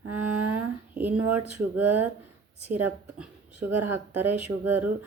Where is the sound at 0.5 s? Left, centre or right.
Centre.